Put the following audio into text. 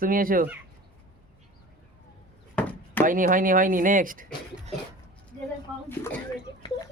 তুমি এসো। হয়নি হয়নি হয়নি, নেক্সট।